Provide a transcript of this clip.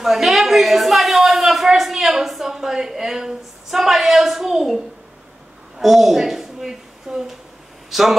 Then you breathe somebody on my first name. Or somebody else. Somebody else who? Who? Sex with too. Somebody.